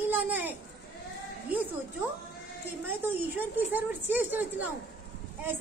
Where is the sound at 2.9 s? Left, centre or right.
Centre.